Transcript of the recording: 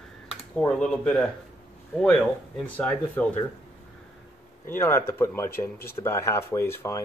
Pour a little bit of oil inside the filter. And you don't have to put much in, just about halfway is fine.